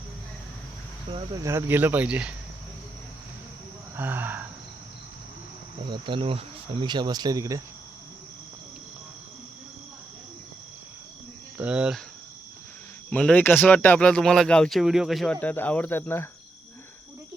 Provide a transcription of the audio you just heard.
तर आता घरात गेलं पाहिजे. हा, तर तनू, समीक्षा बसले तिकडे. तर मंडळी, कसं वाटतं आपल्याला? तुम्हाला गावचे व्हिडिओ कसे वाटतात? आवडतात ना?